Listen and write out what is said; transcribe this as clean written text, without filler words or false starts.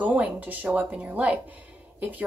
Going to show up in your life. If you're